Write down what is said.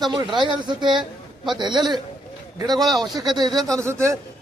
ನಮಗೆ ಡ್ರೈ ಅನಿಸುತ್ತೆ ಮತ್ತು ಎಲ್ಲೆಲ್ಲಿ ಗಿಡಗಳ ಅವಶ್ಯಕತೆ ಇದೆ ಅಂತ ಅನಿಸುತ್ತೆ.